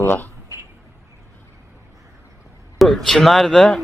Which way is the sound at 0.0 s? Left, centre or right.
Left.